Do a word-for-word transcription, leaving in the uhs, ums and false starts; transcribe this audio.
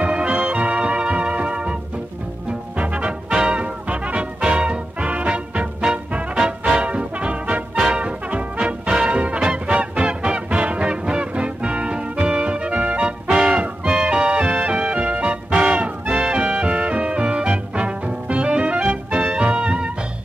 (no speech)